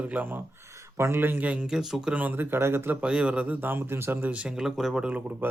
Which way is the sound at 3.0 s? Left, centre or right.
Right.